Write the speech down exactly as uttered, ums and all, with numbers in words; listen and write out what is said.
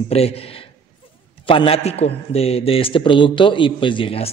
Fanático de, de este producto y pues llegué.